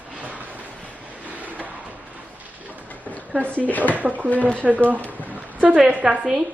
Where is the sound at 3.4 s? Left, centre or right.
Left.